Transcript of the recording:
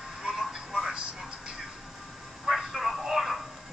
You're not the one I swore to kill. Question of honor.